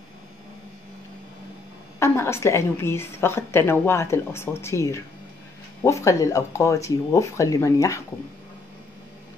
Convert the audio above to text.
أما أصل أنوبيس فقد تنوعت الأساطير وفقا للأوقات ووفقا لمن يحكم.